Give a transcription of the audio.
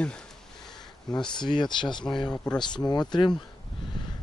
На свет. Сейчас мы его просмотрим.